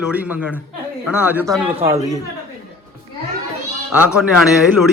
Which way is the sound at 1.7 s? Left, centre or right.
Centre.